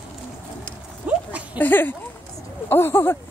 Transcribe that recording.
Oh.